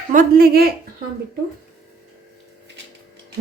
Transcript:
ಮೊದಲಿಗೆ ಹಾಂ ಬಿಟ್ಟು.